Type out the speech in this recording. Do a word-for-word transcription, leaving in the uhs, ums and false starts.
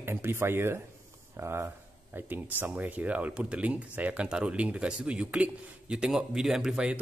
Amplifier. Uh, I think somewhere here. I will put the link. Saya akan taruh link dekat situ. You click, you tengok video amplifier tu.